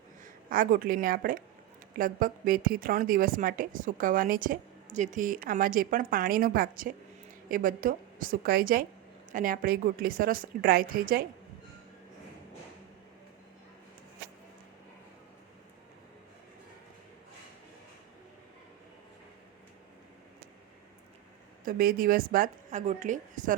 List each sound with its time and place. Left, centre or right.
0.5 s a woman's voice: right
21.6 s a woman's voice: right